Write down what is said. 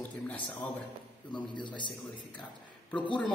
Terminar essa obra, o nome de Deus vai ser glorificado. Procure o irmão.